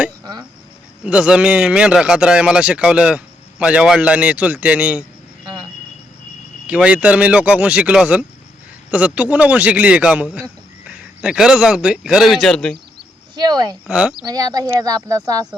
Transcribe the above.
हा? जसं मी मेंढरा कात्रा आहे, मला शिकवलं माझ्या वडिलांनी, चुलत्यांनी किंवा इतर मी लोकांकडून शिकलो असेल, तसं तू कुणाकडून शिकली हे काम? नाही, खरं सांगतोय, खरं विचारतोय. शेव आहे. हा. म्हणजे आता हेच आपलं सासू.